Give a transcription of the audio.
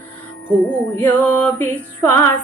ഭൂയോ.